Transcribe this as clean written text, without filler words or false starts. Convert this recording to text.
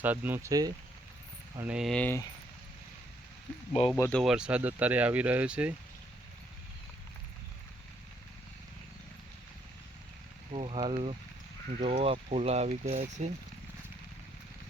વરસાદનું છે અને બહુ બધો વરસાદ અત્યારે આવી રહ્યો છે. તો હાલ જો આ ફૂલ આવી ગયા છે.